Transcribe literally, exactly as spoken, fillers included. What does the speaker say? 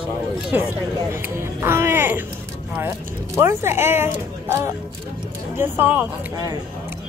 Alright. Alright. Where's the uh, uh, the sauce? Okay.